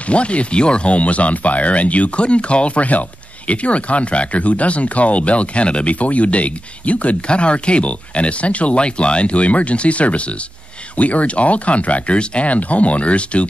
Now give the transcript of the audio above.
What if your home was on fire and you couldn't call for help? If you're a contractor who doesn't call Bell Canada before you dig, you could cut our cable, an essential lifeline to emergency services. We urge all contractors and homeowners to